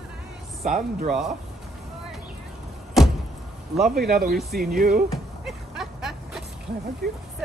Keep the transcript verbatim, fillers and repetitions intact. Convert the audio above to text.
Sandra. Lovely now that we've seen you. Can I hug you?